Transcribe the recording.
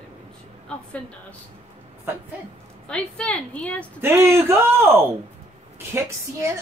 Oh, Finn does. Fight Finn. Fight Finn. He has to. There you go! Kixian.